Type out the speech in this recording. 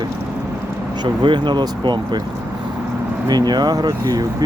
Щоб вигнало з помпи. Міні-агро, Київ.